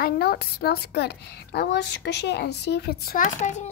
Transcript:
I know it smells good. I will squish it and see if it's fast rising.